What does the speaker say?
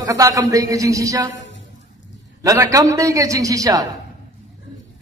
Kata kam dei ka jingshisha. Lada kam dei ka jingshisha.